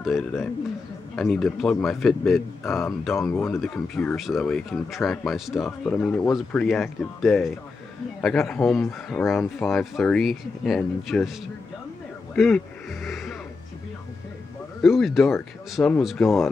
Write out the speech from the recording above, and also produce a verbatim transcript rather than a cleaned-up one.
Day today. I need to plug my Fitbit um, dongle into the computer so that way it can track my stuff. But I mean, it was a pretty active day. I got home around five thirty and just it was dark. Sun was gone.